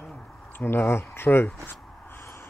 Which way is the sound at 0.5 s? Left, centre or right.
Left.